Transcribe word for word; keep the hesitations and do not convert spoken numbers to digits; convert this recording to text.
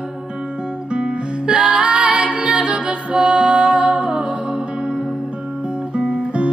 Like never before.